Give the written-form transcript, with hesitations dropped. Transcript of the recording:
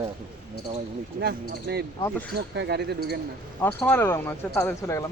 না, আপনি স্মোক খায় গাড়িতে ঢুকেন না। আমার সময় লাগলো মনে হচ্ছে, তাদের চলে গেলাম।